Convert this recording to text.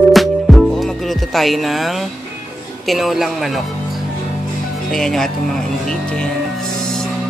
Naman po, magluto tayo ng tinolang manok. Ayan yung ating mga ingredients.